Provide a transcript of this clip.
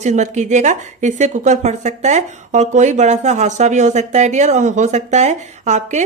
मत कीजिएगा, इससे कुकर फट सकता है और कोई बड़ा सा हादसा भी हो सकता है डियर, और हो सकता है आपके।